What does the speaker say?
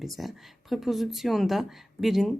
Bize. Präposition da birin.